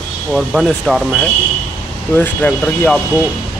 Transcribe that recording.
और 1 स्टार में है। तो इस ट्रैक्टर की आपको